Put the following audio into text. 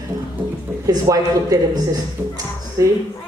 His wife looked at him and says, "See?